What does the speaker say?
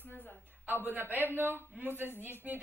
Назад. Або, напевно, мусить здійснити.